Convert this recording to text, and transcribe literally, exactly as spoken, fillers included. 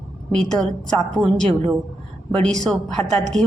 मी तर चापून जेवलो. बडीसोप हातात घेऊन.